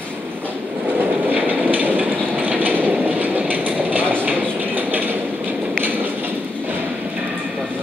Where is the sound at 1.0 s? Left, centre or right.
Right.